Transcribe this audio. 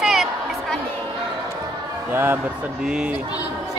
SAD. Ya, bersedih.